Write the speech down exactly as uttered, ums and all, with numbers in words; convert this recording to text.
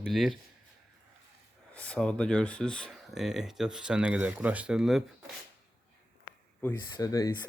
Bilir. Sağda görürsüz, e, ehtiyat küçə nə qədər quraşdırılıb. Bu hissədə isə.